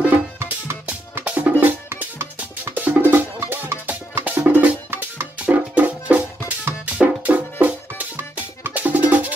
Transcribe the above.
(no speech)